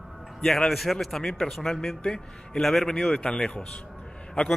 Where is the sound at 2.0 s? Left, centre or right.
Centre.